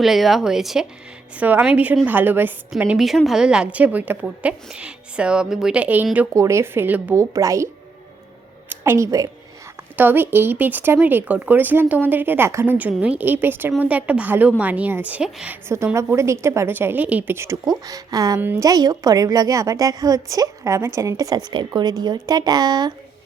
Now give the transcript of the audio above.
তুলে দেওয়া হয়েছে। সো আমি ভীষণ ভালোবাসি, মানে ভীষণ ভালো লাগছে বইটা পড়তে। সো আমি বইটা এন্ডও করে ফেলবো প্রায়। এনিওয়ে, তবে এই পেজটা আমি রেকর্ড করেছিলাম তোমাদেরকে দেখানোর জন্যই। এই পেজটার মধ্যে একটা ভালো মানে আছে, সো তোমরা পড়ে দেখতে পারো চাইলে এই পেজটুকু। যাই হোক, পরের ব্লগে আবার দেখা হচ্ছে। আর আমার চ্যানেলটা সাবস্ক্রাইব করে দিও। টাটা।